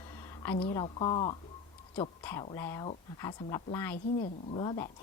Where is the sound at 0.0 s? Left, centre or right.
Centre.